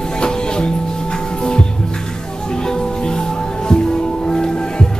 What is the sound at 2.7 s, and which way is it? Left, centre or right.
Music, left.